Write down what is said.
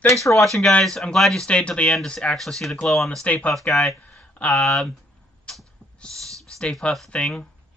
Thanks for watching, guys. I'm glad you stayed to the end to actually see the glow on the Staypuff guy. Stay Puft thing.